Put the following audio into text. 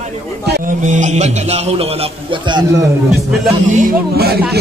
Àlùbáríkà la hawla wala quwwata. Bismillah.